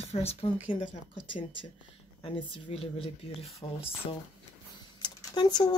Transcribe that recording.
First pumpkin that I've cut into, and it's really, really beautiful. So thanks for watching.